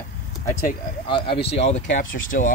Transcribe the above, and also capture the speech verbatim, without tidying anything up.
I take, obviously all the caps are still